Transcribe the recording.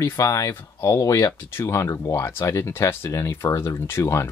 35 all the way up to 200 watts. I didn't test it any further than 200.